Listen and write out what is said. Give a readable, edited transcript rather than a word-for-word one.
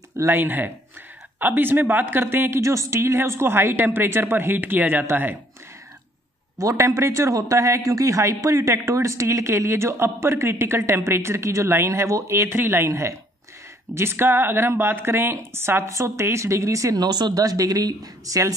Line है। अब इसमें बात करते हैं कि जो स्टील है उसको हाई टेम्परेचर पर हीट किया जाता है, वो टेम्परेचर होता है क्योंकि hyper eutectoid steel के लिए जो upper critical temperature की जो लाइन है वो A3 line है, जिसका अगर हम बात करें 723 डिग्री से 910 डिग्री सेल्सियस।